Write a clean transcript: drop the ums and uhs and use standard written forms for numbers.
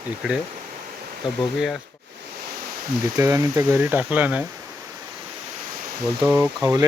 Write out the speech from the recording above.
इकडे. तर बघूया. गीतेदानी तर घरी टाकला नाही, बोलतो खवले.